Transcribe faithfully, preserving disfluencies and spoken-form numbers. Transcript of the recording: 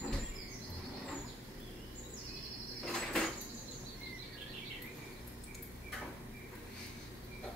(no speech)